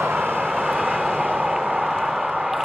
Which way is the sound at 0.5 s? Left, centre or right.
Right.